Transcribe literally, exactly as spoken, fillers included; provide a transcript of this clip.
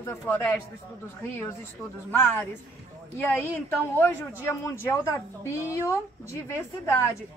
Floresta, estuda os rios, estuda os mares. E aí, então, hoje é o Dia Mundial da Biodiversidade.